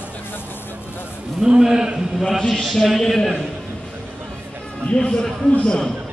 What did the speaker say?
Numer 21 Józef Kuzon.